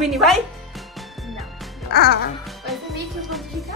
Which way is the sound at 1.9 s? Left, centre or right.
Left.